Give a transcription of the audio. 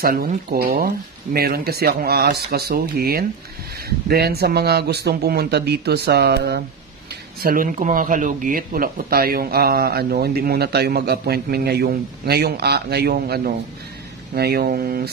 Salon ko. Meron kasi akong aasikasuhin. Then sa mga gustong pumunta dito sa salon ko, mga kalugit, wala po tayong hindi muna tayo mag-appointment ngayong.